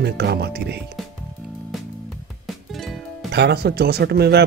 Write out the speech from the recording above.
में काम आती रही। 1864 में वह